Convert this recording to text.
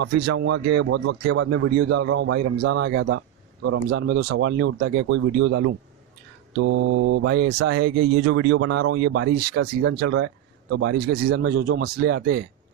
माफ़ी चाहूँगा कि बहुत वक्त के बाद मैं वीडियो डाल रहा हूँ। भाई रमज़ान आ गया था तो रमज़ान में तो सवाल नहीं उठता कि कोई वीडियो डालूँ। तो भाई ऐसा है कि ये जो वीडियो बना रहा हूँ ये बारिश का सीज़न चल रहा है, तो बारिश के सीज़न में जो जो मसले आते हैं।